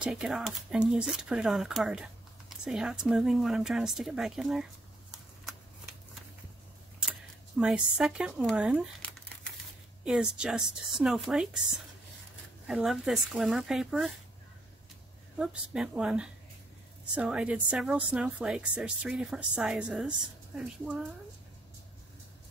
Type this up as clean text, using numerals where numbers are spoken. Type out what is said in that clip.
Take it off and use it to put it on a card. See how it's moving when I'm trying to stick it back in there? My second one is just snowflakes. I love this glimmer paper. Oops, bent one. So I did several snowflakes. There's three different sizes. There's one,